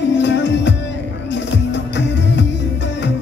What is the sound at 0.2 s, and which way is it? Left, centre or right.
Music, left.